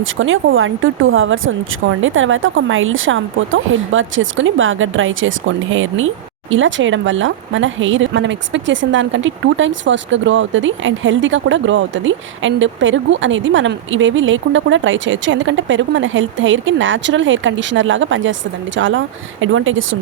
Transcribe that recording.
ఉంచుకొని ఒక 1 to 2 hours ఉంచుకోండి. తర్వాత ఒక మైల్డ్ షాంపూతో హెడ్ బాత్ చేసుకుని బాగా డ్రై చేసుకోండి హెయిర్ని. ఇలా చేయడం వల్ల మన హెయిర్ మనం ఎక్స్పెక్ట్ చేసిన దానికంటే 2 టైమ్స్ ఫాస్ట్గా గ్రో అవుతుంది అండ్ హెల్తీగా కూడా గ్రో అవుతుంది. అండ్ పెరుగు అనేది మనం ఇవేవి లేకుండా కూడా ట్రై చేయొచ్చు, ఎందుకంటే పెరుగు మన హెయిర్కి natural hair conditioner లాగా పనిచేస్తుందండి. చాలా అడ్వాంటేజెస్.